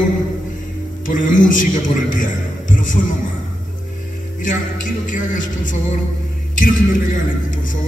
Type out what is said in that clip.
Por la música, por el piano, pero fue mamá. Mira, quiero que hagas, por favor, quiero que me regalen, por favor.